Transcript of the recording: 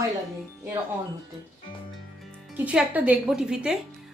লাগে এর অন হতে। কিছু একটা দেখবো টিভিতে।